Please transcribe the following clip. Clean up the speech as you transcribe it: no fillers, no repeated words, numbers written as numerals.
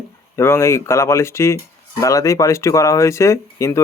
এবং এই গালা পালিশটি গালাতেই পালিশটি করা হয়েছে, কিন্তু।